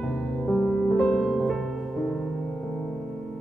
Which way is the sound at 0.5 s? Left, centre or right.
Centre.